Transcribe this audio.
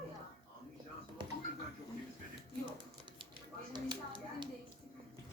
Anlayacağın salon bu yüzden çok temiz benim. Yok. Benim misafirim de eksik.